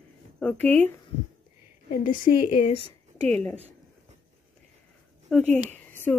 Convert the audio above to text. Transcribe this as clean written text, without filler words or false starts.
Okay, and the C is talus. Okay, so